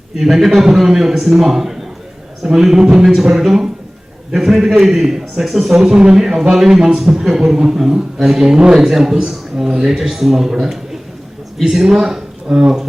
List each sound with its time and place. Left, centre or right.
0.2 s a man's voice: centre
5.8 s a man's voice: centre
11.7 s speech: centre